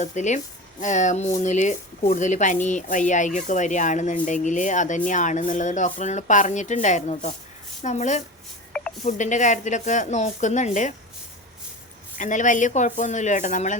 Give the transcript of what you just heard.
3-ൽ കൂടുതൽ പനി വയ്യായ്കയൊക്കെ വരികയാണെന്നുണ്ടെങ്കിൽ അതുതന്നെയാണെന്നുള്ളത് ഡോക്ടറിനോട് പറഞ്ഞിട്ടുണ്ടായിരുന്നു കേട്ടോ. നമ്മൾ ഫുഡിന്റെ കാര്യത്തിലൊക്കെ നോക്കുന്നുണ്ട്. എന്നാലും വലിയ കുഴപ്പമൊന്നുമില്ല കേട്ടോ. നമ്മൾ.